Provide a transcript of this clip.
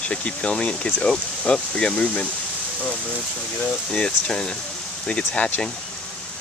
Should I keep filming it in case? Oh, we got movement. Oh man, it's trying to get out. Yeah, it's trying to. I think it's hatching.